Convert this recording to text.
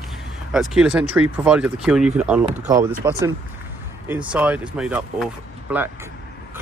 It's keyless entry, provided you have the key on, you can unlock the car with this button. Inside is made up of black